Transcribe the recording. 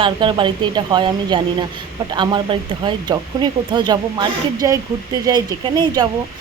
কার কার বাড়িতে এটা হয় আমি জানি না, বাট আমার বাড়িতে হয়। যখনই কোথাও যাব, মার্কেট যাই, ঘুরতে যাই, যেখানেই যাব।